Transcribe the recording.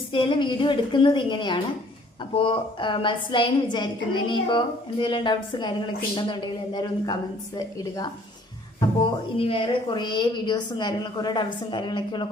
ഇൻസ്റ്റയിൽ വീഡിയോ എടുക്കുന്നത് ഇങ്ങനെയാണ്. അപ്പോൾ മനസ്സിലായെന്ന് വിചാരിക്കുന്നു. ഇനിയിപ്പോൾ എന്തെങ്കിലും ഡൗട്ട്സ് കാര്യങ്ങളൊക്കെ ഉണ്ടെന്നുണ്ടെങ്കിൽ എല്ലാവരും ഒന്ന് കമൻറ്റ്സ് ഇടുക. അപ്പോൾ ഇനി വേറെ കുറേ വീഡിയോസും കാര്യങ്ങളും കുറേ ഡൗട്ട്സും കാര്യങ്ങളൊക്കെയുള്ള.